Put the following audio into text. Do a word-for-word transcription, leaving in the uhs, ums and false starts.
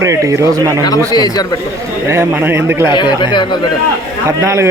Rate ఈరోజు మనం చూసుకున్నాం. ఏ మనం ఎందుకు లేకపోతే పద్నాలుగు.